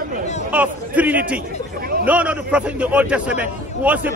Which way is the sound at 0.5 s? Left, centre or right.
Centre.